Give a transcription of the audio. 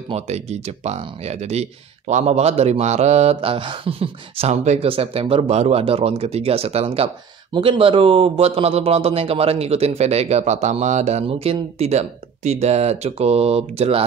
Motegi Jepang ya. Jadi lama banget dari Maret sampai ke September baru ada round ketiga Asia Talent Cup. Mungkin baru buat penonton-penonton yang kemarin ngikutin Veda Ega Pratama dan mungkin tidak cukup jelas.